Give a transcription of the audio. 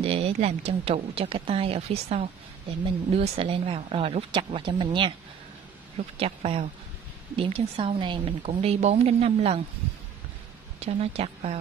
Để làm chân trụ cho cái tay ở phía sau, để mình đưa sợi len vào, rồi rút chặt vào cho mình nha. Rút chặt vào. Điểm chân sau này mình cũng đi 4 đến 5 lần cho nó chặt vào.